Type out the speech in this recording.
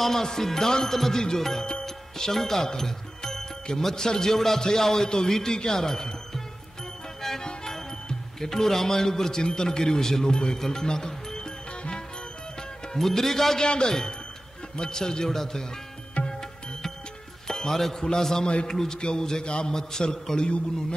આમાં સિદ્ધાંત નથી જોતા, શંકા કરે કે મચ્છર જેવડા થયા હોય તો વીંટી ક્યાં રાખી? કેટલું રામાયણ ઉપર ચિંતન કર્યું હશે લોકોએ, કલ્પના કરો. મુદ્રિકા ક્યાં ગઈ? મચ્છર જેવડા થયા. મારે ખુલાસામાં એટલું જ કહેવું છે કે આ મચ્છર કળયુગનું.